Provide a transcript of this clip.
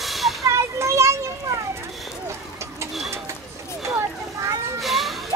Но я не маленькая. Что ты маленькая?